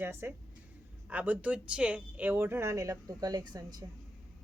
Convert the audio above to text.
જશે. આ બધું જ છે એ ઓઢણાને લગતું કલેક્શન છે.